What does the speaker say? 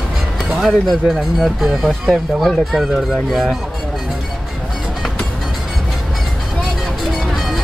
Foreigners ಏನು ಹಂಗೆ ನೋಡ್ತೀವಿ, first time double decker ನೋಡ್ದಂಗೆ.